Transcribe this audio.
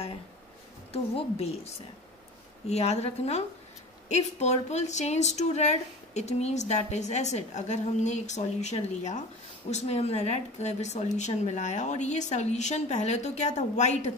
है तो वो बेस है। याद रखना, if purple change to red it means that is acid. अगर हमने एक सॉल्यूशन लिया, उसमें हमने रेड कलर solution मिलाया और ये सॉल्यूशन पहले तो क्या था, वाइट।